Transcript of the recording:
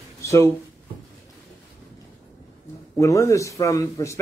So we're going to learn this from perspective.